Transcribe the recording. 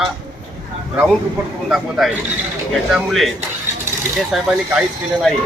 Ground report करून दाखवत आहे. याच्यामुळे गीते साहेबांनी काहीच केलं नाही.